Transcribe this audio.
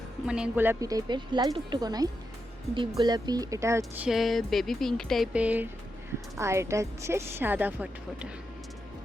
মানে গোলাপি টাইপের, লাল টুকটুকো নয়, ডিপ গোলাপি। এটা হচ্ছে বেবি পিঙ্ক টাইপের, আর এটা হচ্ছে সাদা ফটফটা।